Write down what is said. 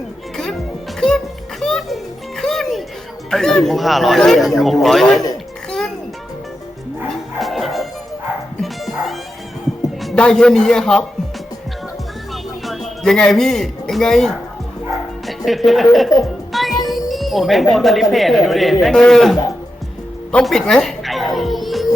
ขึ้นขึ้นขึ้นขึ้น 500 600 ขึ้น ได้แค่นี้อะครับ ยังไงพี่ ยังไง โอ้แม่งโดน slippage ดูดิแม่ง เออ ต้องปิดไหม